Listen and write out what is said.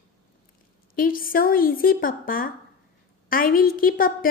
It's so easy, Papa. I will keep a